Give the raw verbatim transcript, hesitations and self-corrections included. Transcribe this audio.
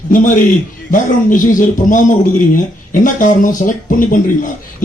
இந்த மாதிரி background music சரி பிரமாதமாக கொடுக்குறீங்க. என்ன காரணம்? செலக்ட் பண்ணி பண்ணுறீங்களா?